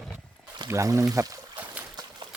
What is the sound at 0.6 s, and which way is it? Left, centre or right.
Speech, right.